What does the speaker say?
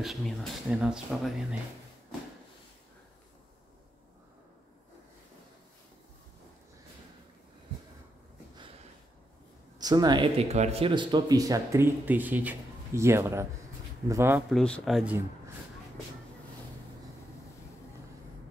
Плюс-минус 12,5. Цена этой квартиры 153 тысяч евро. 2 плюс 1.